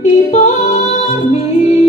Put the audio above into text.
Y por mí.